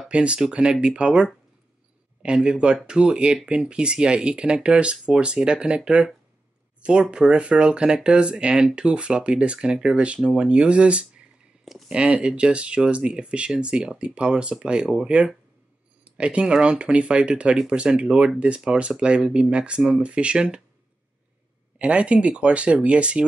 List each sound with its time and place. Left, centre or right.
0.1 s speech: right
16.0 s speech: right
21.7 s speech: right